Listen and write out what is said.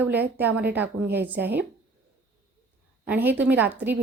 ठेवले आहेत त्यामध्ये टाकून घ्यायचे आहे. आणि हे तुम्ही रात्री